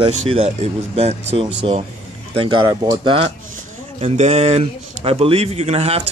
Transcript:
I see that it was bent too, so thank God I bought that. And then I believe you're gonna have to